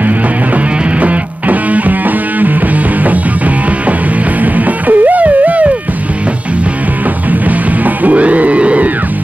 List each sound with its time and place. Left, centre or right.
1.0 s music: right
4.6 s music: right
7.2 s music: right